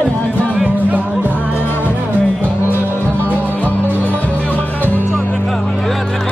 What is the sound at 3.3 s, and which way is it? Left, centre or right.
Music, right.